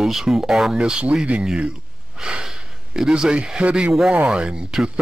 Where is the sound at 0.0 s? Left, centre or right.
Centre.